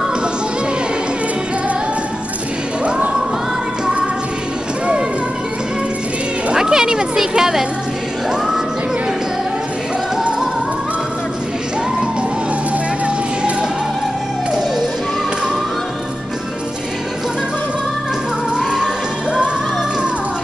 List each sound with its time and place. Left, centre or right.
6.5 s cat: right
7.2 s a sound: centre
13.0 s music: right